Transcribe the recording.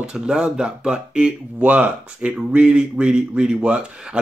To learn that, but it works. It really, really, really works. And